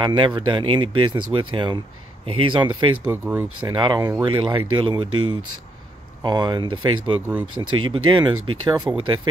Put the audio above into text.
I never done any business with him, and he's on the Facebook groups, and I don't really like dealing with dudes on the Facebook groups. And to you beginners, be careful with that.